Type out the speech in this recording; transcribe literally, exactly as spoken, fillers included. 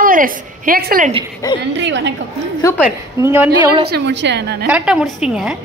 Excellent. நன்றி, வணக்கம். Super. நீங்கள் வந்து எவ்வளோ நிமிஷம் முடிச்சேன் நான்? கரெக்டாக முடிச்சிட்டீங்க.